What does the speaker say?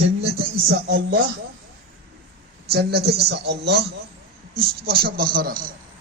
Cənnətə isə Allah üst başa baxaraq.